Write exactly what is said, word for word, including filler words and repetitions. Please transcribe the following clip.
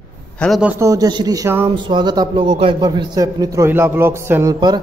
Hello दोस्तों, जय श्री श्याम। स्वागत आप लोगों का एक बार फिर से अपनी रोहिला ब्लॉग्स चैनल पर।